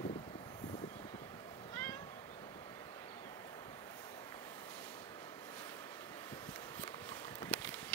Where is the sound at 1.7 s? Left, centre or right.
Centre.